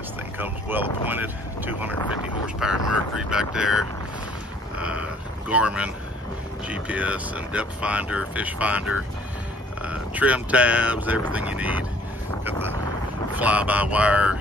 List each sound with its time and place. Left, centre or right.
0.4 s speech: centre
5.5 s speech: centre
13.4 s speech: centre